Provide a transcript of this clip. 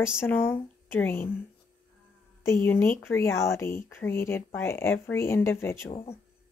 Personal dream, the unique reality created by every individual.